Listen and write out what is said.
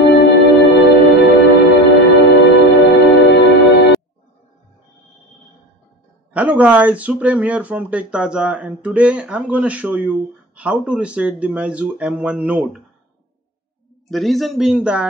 Hello guys, Suprem here from Tech Taza, and today I'm gonna show you how to reset the Meizu M1 Note. The reason being that